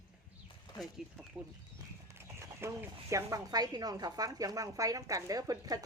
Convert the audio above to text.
ค่อยกินข้าวปุ้น เบิ่งเสียงบั้งไฟพี่น้อง ถ้าฟังเสียงบั้งไฟนำกันเด้อ เพิ่นเขา